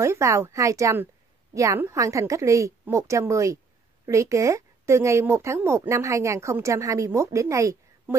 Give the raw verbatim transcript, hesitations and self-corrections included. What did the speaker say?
Mới vào hai trăm, giảm hoàn thành cách ly một trăm mười. Lũy kế, từ ngày một tháng một năm hai nghìn không trăm hai mươi mốt đến nay,